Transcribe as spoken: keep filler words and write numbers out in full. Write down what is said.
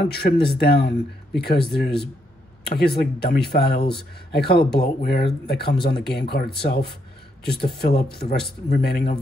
Trim this down because there's, I guess, like dummy files. I call it bloatware that comes on the game card itself, just to fill up the rest remaining of.